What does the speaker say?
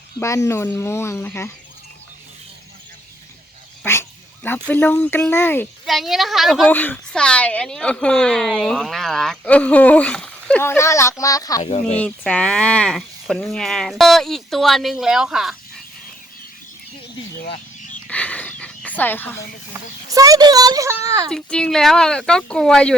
บ้านโนนม่วงนะคะ ไป เราไปลงกันเลย อย่างนี้นะคะแล้วก็ใส่อันนี้ลงไป โอ้โห น้องน่ารัก โอ้โห น้องน่ารักมากค่ะ นี่จ้า ผลงาน เจออีกตัวหนึ่งแล้วค่ะ ใส่ค่ะไส้เดือนค่ะ จริงๆแล้วอ่ะก็กลัวอยู่